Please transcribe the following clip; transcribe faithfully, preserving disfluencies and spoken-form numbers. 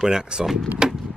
Twin axle.